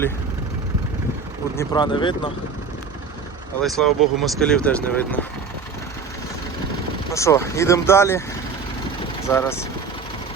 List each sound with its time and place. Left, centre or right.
1.5 s speech: centre
3.6 s speech: centre
7.1 s speech: centre
9.3 s speech: centre